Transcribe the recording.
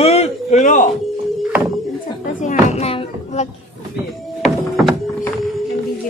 Sa si ma'am, vlog. Video.